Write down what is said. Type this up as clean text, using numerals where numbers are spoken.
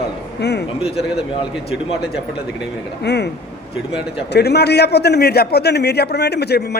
పంపించారు కదా, మేము వాళ్ళకి చెడు మాట చెప్పట్లేదు ఇక్కడ. ఏమి ఇక్కడ చెడు మాట చెప్పట్లేదు. చెడు మాటలు చెప్పొద్దండి, మీరు చెప్పొద్దండి. మీరు చెప్పడం ఏంటి?